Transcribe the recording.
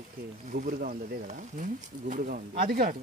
Okay, గుబురుగా ఉంది అదే కదా? గుబురుగా ఉంది. అది కాదు.